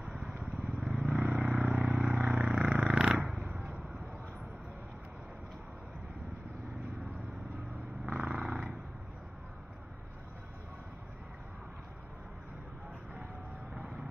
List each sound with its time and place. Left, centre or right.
0.7 s vehicle: centre
1.3 s vehicle: right
2.1 s a sound: centre
2.8 s cat: centre
3.3 s a sound: centre
8.0 s purr: centre